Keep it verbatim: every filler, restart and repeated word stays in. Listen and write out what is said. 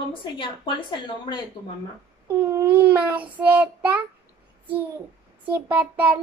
¿Cómo se llama? ¿Cuál es el nombre de tu mamá? Maceta, si, si.